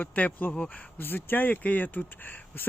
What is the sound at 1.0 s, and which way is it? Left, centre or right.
Speech, left.